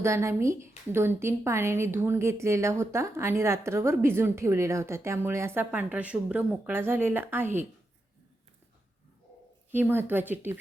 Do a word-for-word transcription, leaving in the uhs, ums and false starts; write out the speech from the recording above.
साबुदाणा मी दोन तीन पाण्याने धुवून घेतलेला होता आणि रात्रभर भिजून ठेवलेला होता, त्यामुळे असा पांढरा शुभ्र मोकळा झालेला आहे. ही महत्त्वाची टिप.